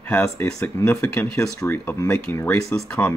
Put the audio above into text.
has a significant history of making racist comments.